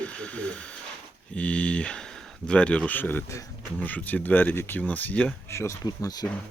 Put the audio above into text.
І двері розширити. Тому що ці двері, які в нас є, зараз тут на цьому.